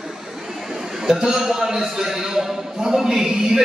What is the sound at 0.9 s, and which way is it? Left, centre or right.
A man's voice, centre.